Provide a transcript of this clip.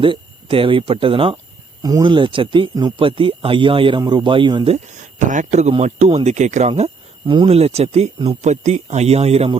தேவைப்பட்டதுன்னா 3,35,000 ரூபாய் வந்து டிராக்டருக்கு மட்டும் வந்து கேட்குறாங்க. 3,35,000.